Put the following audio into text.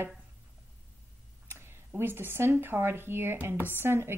With the Sun card here and the Sun.